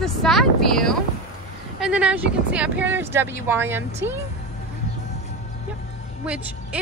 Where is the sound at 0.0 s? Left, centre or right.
Centre.